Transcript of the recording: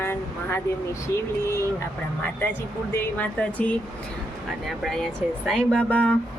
મહાદેવની શિવલિંગ, આપણા માતાજી, કુળદેવી માતાજી અને આપણા અહીંયા છે સાંઈ બાબા.